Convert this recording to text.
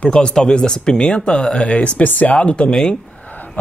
Por causa talvez dessa pimenta, especiado também.